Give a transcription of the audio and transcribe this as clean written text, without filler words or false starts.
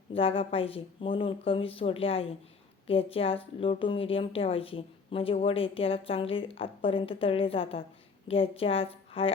जागा पाहिजे म्हणून कमीच सोडले आहे. गॅसची आच low to medium ठेवायची, म्हणजे वडे तेलात चांगले आतपर्यंत तळले जातात. गॅसची आच हाय.